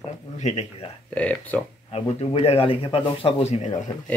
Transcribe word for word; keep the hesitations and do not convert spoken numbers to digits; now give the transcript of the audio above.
Tá do jeito aqui já. É, pessoal. Aí eu botei o molho da galinha aqui é pra dar um saborzinho melhor, sabe?